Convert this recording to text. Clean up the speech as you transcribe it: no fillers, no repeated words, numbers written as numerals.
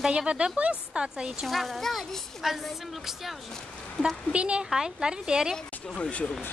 Dar eu vă dă voie să stați aici în oraș? Da, desigur. Azi simplu că știau. Da, bine, hai, la revedere!